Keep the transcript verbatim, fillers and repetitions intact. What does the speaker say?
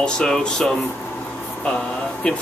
Also some uh,